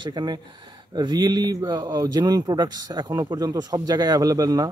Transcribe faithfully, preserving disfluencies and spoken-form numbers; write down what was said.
সেখানে really genuine products এখনও পর্যন্ত সব জায়গায় অ্যাভেলেবেল না।